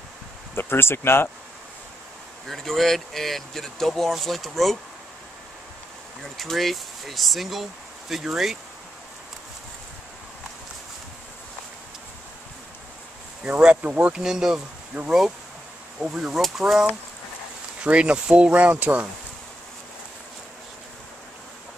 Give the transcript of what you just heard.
The Prusik knot. You're going to go ahead and get a double arm's length of rope. You're going to create a single figure eight. You're going to wrap your working end of your rope over your rope corral, creating a full round turn.